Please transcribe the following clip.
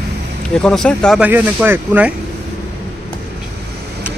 এইখন আছে, তাৰ বাহিৰে এনেকুৱা একো নাই।